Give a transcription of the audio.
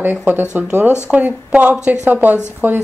خودتون درست کنید، با object ها بازی کنید.